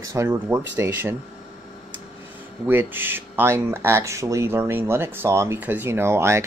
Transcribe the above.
600 workstation, which I'm actually learning Linux on because, you know, I